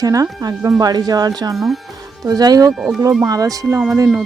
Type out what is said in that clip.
না একদম বাড়ি যাওয়ার জন্য। তো যাই হোক, ওগুলো বাঁধা ছিল আমাদের।